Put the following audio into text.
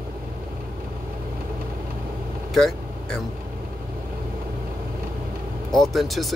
Okay? And authenticity.